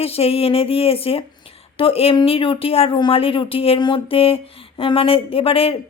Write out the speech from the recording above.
সেই এনে দিয়েছে। তো এমনি রুটি আর রুমালি রুটি এর মধ্যে মানে এবারে।